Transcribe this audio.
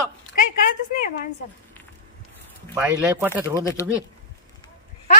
काही कळतच नाही या माणसाला. बाई लय कोट्यात रुंद आहे तुम्ही. हा.